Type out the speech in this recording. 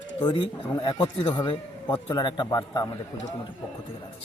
তৈরি এবং একত্রিতভাবে পথ চলার একটা বার্তা আমাদের পুজো কমিটির পক্ষ থেকে রাখছি।